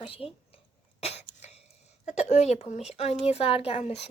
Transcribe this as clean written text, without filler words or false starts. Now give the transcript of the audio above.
Şey. Zaten öyle yapılmış. Aynaya zarar gelmesin.